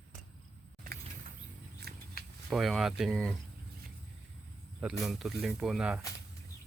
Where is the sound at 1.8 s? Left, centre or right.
Right.